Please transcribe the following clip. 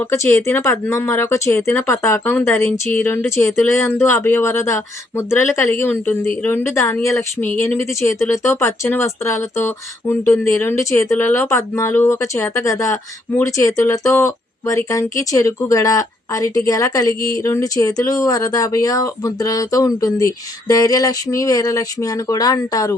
ఒక చేతిన పద్మం, మరొక చేతిన పతాకం ధరించి రెండు చేతుల యందు అభయవరద ముద్రలు కలిగి ఉంటుంది. 2 ధాన్యలక్ష్మి 8 చేతులతో పచ్చని వస్త్రాలతో ఉంటుంది. రెండు చేతులలో పద్మాలు, ఒక చేత గద, మూడు చేతులతో వరికంకి, చెరుకు గడ, అరటి గెల కలిగి రెండు చేతులు వరదాభయ ముద్రలతో ఉంటుంది. ధైర్యలక్ష్మి, వీరలక్ష్మి అని కూడా అంటారు.